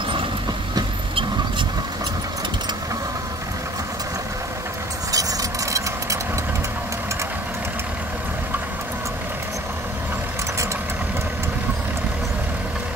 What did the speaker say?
(no speech)